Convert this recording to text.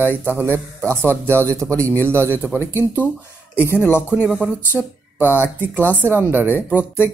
তাহলে পাসওয়ার্ড দেওয়া যেতে পারে, ইমেল দেওয়া যেতে পারে। কিন্তু এখানে লক্ষণীয় ব্যাপার হচ্ছে একটি ক্লাসের আন্ডারে প্রত্যেক